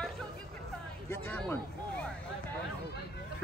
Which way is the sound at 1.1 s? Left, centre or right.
Centre.